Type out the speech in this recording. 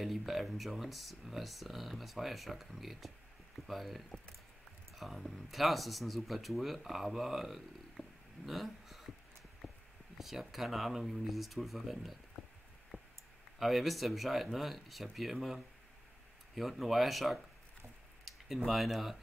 Liebe Aaron Jones, was Wireshark angeht. Weil, klar, es ist ein super Tool, aber ne, ich habe keine Ahnung, wie man dieses Tool verwendet. Aber ihr wisst ja Bescheid, ne? Ich habe hier immer hier unten Wireshark in meiner.